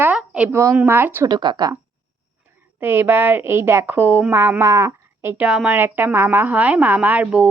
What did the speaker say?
এবং মার ছোটো কাকা। তো এবার এই দেখো মামা, এটা আমার একটা মামা হয়, মামার বউ।